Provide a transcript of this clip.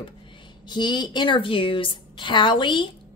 He interviews Callie.